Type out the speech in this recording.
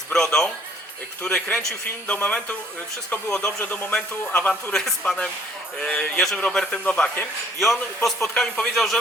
Z brodą, który kręcił film do momentu, wszystko było dobrze do momentu awantury z panem Jerzym Robertem Nowakiem i on po spotkaniu powiedział, że